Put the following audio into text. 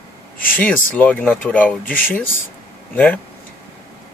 X log natural de x, né?